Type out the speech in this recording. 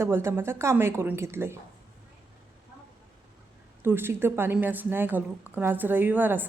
बोलता माझं कामही करून घेतलंय. तुळशीक तर पाणी मी आज नाही घालू, कारण आज रविवार असा.